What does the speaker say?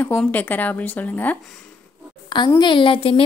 Home டெக்கரா அப்படின்னு சொல்லுங்கள். அங்கே எல்லாத்தையுமே.